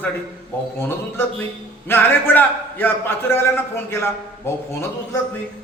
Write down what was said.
साठी, भाऊ फोनच उचलत नाही. मी अनेक वेळा या पाचोऱ्यावाल्यांना फोन केला, भाऊ फोनच उचलत नाही.